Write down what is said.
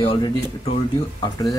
I already told you. After that,